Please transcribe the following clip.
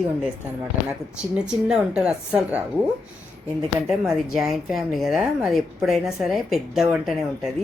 వండేస్తాను అనమాట. నాకు చిన్న చిన్న వంటలు అస్సలు రావు, ఎందుకంటే మాది జాయింట్ ఫ్యామిలీ కదా, మాది ఎప్పుడైనా సరే పెద్ద వంటనే ఉంటుంది.